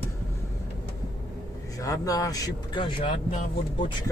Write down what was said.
Žádná šipka, žádná odbočka.